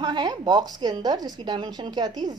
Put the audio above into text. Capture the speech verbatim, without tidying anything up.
है बॉक्स के अंदर, जिसकी डायमेंशन क्या थी?